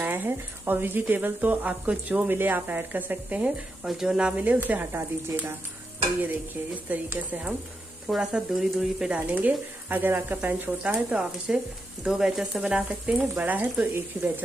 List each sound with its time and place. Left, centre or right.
0.0 s speech: right
3.8 s speech: centre; by 5.5 s right
6.9 s speech: centre
8.1 s speech: centre; by 14.4 s right